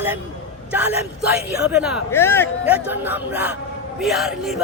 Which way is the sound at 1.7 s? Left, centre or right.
Centre.